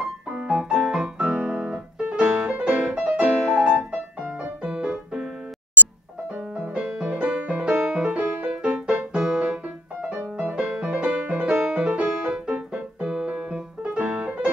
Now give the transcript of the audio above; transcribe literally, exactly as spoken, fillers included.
(no speech)